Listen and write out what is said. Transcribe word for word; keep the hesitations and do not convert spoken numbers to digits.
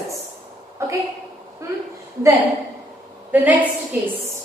Okay. Hmm? Then the next case.